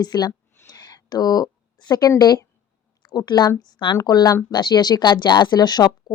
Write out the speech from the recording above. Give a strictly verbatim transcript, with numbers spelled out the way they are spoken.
হয়েছিলাম। তো second day উঠলাম, স্নান করলাম, বাসি বাসি কাজ যা ছিল সব।